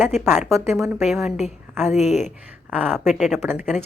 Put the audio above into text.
అది పారిపోద్దేమో అని భయం అండి అది పెట్టేటప్పుడు. అందుకని.